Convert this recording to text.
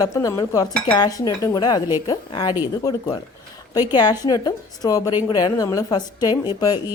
അപ്പം നമ്മൾ കുറച്ച് കാഷ്നട്ടും കൂടെ അതിലേക്ക് ആഡ് ചെയ്ത് കൊടുക്കുകയാണ്. അപ്പോൾ ഈ കാഷ്നട്ടും സ്ട്രോബെറിയും കൂടെയാണ് നമ്മൾ ഫസ്റ്റ് ടൈം ഇപ്പോൾ.